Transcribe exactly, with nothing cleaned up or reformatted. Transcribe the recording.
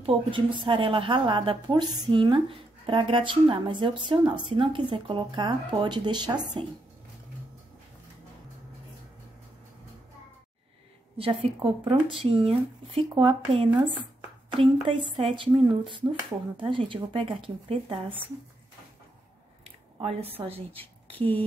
Um pouco de mussarela ralada por cima pra gratinar, mas é opcional. Se não quiser colocar, pode deixar sem. Já ficou prontinha, ficou apenas trinta e sete minutos no forno, tá, gente? Eu vou pegar aqui um pedaço. Olha só, gente, que